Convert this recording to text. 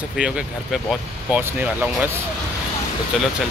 Free होकर घर पे बहुत पहुंचने वाला हूँ बस। तो चलो चल।